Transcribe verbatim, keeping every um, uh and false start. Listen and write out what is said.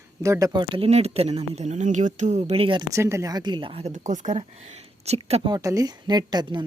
ದೊಡ್ಡ ಪಾಟಲ್ಲಿ ನೆಡ್ತೇನೆ ನಾನು ಇದನ್ನು. ನನಗೆ ಇವತ್ತು ಬೆಳಿಗ್ಗೆ ಅರ್ಜೆಂಟಲ್ಲಿ ಆಗಲಿಲ್ಲ, ಅದಕ್ಕೋಸ್ಕರ ಚಿಕ್ಕ ಪಾಟಲ್ಲಿ ನೆಟ್ಟದ್ದು ನಾನು.